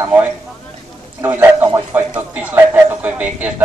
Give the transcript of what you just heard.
De úgy látom, hogy fagytok, ti is látjátok, hogy békés, de.